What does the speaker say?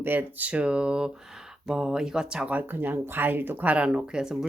배추 뭐 이것저것 그냥 과일도 갈아 놓고 해서 물.